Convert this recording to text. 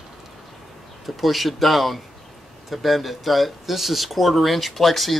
to push it down to bend it. This is 1/4 inch plexi.